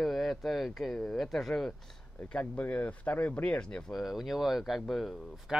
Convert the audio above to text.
Это же как бы второй Брежнев. У него как бы в